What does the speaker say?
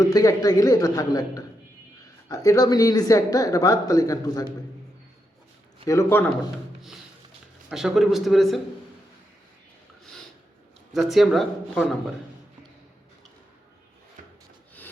থেকে একটা গেলে এটা থাকলো একটা, আর এটা আমি নিয়ে নিছি একটা, এটা বাদ, তাহলে এখানে টু থাকবে। এ হলো ক নাম্বারটা, আশা করি বুঝতে পেরেছেন। যাচ্ছি আমরা খ নাম্বারে।